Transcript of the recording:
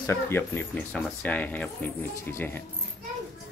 सबकी अपनी अपनी समस्याएं हैं, अपनी अपनी चीज़ें हैं।